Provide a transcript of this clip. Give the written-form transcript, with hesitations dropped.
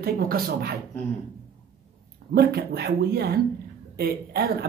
Wuu ka soo baxay. Marka waxa weeyaan Aadan.